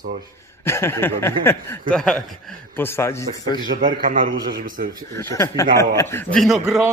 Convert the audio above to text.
Coś takiego, nie? Tak, posadzić coś. Taki żeberka na róże, żeby sobie się wspinała czy coś. Winogrono.